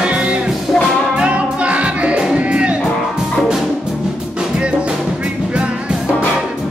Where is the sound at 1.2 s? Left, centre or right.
Right.